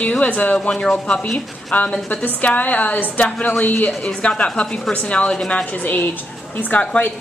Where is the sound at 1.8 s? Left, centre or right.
Left.